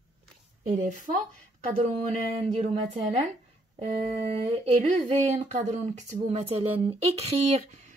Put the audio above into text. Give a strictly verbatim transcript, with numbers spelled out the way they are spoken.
Éléphant. نقدروا نديرو مثلا élever، نقدروا نكتبوا مثلا écrire.